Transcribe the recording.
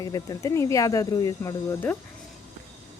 ಚೆನ್ನಾಗಿರುತ್ತಂತೆ. ನೀವು ಯಾವುದಾದ್ರೂ ಯೂಸ್ ಮಾಡ್ಬೋದು.